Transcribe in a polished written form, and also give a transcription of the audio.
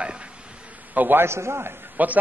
Well, why survive? What's